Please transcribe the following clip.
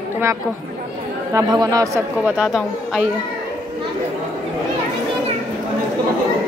तो मैं आपको राम भगवान और सबको बताता हूँ, आइए।